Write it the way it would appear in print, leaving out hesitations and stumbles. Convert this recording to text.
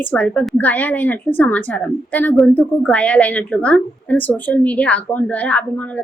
స్వల్ప గాయాలైనట్లు సమాచారం. తన గొంతుకు గాయాలైనట్లుగా తన social media account ద్వారా అభిమానులతో.